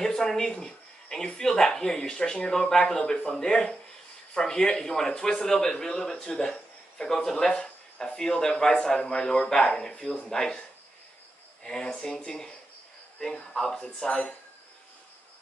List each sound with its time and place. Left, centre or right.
0.0 s a man's voice: centre
11.6 s a man's voice: centre